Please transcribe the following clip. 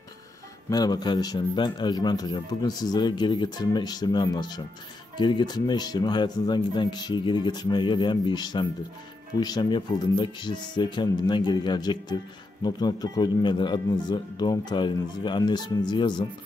Merhaba kardeşlerim, ben Ercüment Hoca. Bugün sizlere geri getirme işlemini anlatacağım. Geri getirme işlemi hayatınızdan giden kişiyi geri getirmeye yarayan bir işlemdir. Bu işlem yapıldığında kişi size kendinden geri gelecektir. Nokta nokta koyduğum yerlere adınızı, doğum tarihinizi ve anne isminizi yazın.